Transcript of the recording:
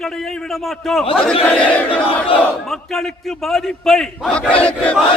கடையை விடமாட்டோம். மக்களுக்கு பாதிப்பை.